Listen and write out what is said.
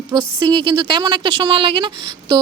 প্রসেসিংয়ে কিন্তু তেমন একটা সময় লাগে না। তো।